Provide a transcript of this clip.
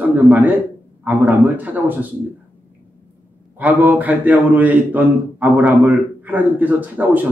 13년 만에 아브라함을 찾아오셨습니다. 과거 갈대아 우르에 있던 아브라함을 하나님께서 찾아오셔서.